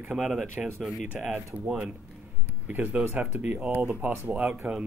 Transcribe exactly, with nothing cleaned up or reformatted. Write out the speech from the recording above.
Come out of that chance node need to add to one, because those have to be all the possible outcomes.